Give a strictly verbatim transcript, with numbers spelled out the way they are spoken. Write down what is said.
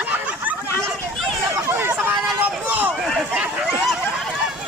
Sama na loob mo!